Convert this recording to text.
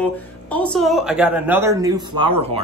Also, I got another new flower horn.